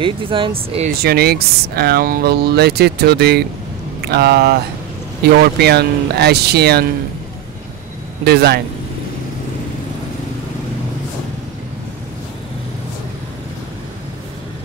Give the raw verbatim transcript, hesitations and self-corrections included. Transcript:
These designs is unique and related to the uh, European, Asian design.